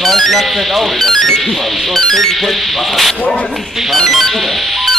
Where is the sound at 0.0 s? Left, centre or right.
Centre.